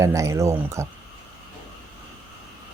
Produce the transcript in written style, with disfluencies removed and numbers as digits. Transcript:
ด้านในโล่งครับ